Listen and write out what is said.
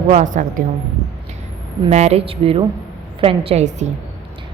لگوا سکدے ہو۔ Marriage bureau franchisee.